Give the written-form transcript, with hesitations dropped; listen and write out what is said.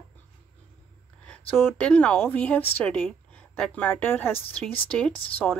So till now we have studied that matter has three states: solid,